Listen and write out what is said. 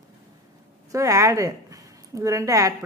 So ஆடு, இது ரெண்டும் ஆட்.